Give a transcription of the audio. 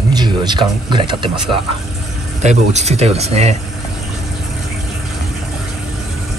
24時間ぐらい経ってますが、だいぶ落ち着いたようですね。